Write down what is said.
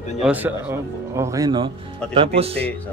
Oh, okay, no? Pati Tapos, sa binti, sa